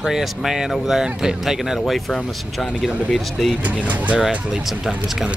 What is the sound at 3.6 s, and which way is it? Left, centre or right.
Speech, right.